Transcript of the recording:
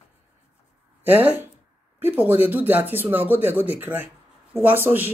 Eh? People go dey do their things, una go there go dey cry. Wa soji.